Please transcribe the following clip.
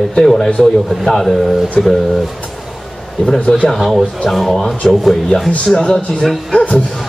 对我来说有很大的这个，也不能说这样，好像我讲好像酒鬼一样。是啊。说其实。